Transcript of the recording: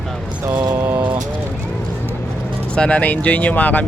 So sana na-enjoy niyo mga.